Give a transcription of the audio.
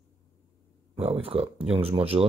Well, we've got Young's modulus.